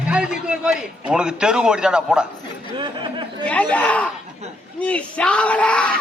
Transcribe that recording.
காலேஜுக்கு ஒரு கோடி. உனக்கு தெரு கோடி தான்டா போடா. ஏண்டா நீ சாவல?